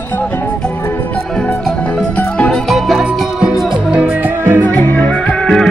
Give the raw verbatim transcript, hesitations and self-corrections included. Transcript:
Porque tanto daño me hago yo.